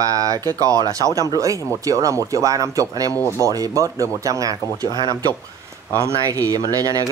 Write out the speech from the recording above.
Và cái cò là 650, 1 triệu là 1 triệu 350. Anh em mua một bộ thì bớt được 100 ngàn, còn 1 triệu 250. Còn hôm nay thì mình lên cho anh em.